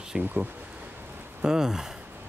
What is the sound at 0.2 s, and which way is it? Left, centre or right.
Speech, right.